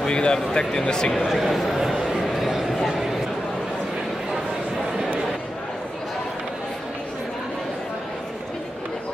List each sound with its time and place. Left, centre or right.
0.0 s speech: left
1.1 s speech: centre
1.8 s a sound: centre